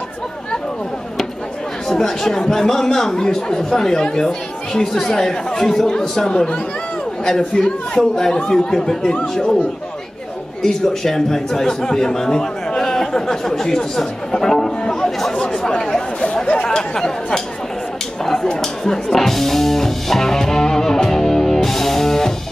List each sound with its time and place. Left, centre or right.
1.9 s speech: centre
10.6 s speech: centre
16.4 s chatter: left
18.2 s a sound: centre
18.6 s speech: centre
21.6 s music: centre